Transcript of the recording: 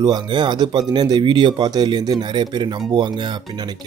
சொல்லுவாங்க. அது பார்த்தீங்கன்னா இந்த வீடியோ பார்த்ததுலேருந்து நிறைய பேர் நம்புவாங்க அப்படின்னு நினைக்கிறேன்.